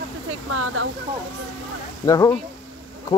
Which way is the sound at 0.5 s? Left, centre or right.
Right.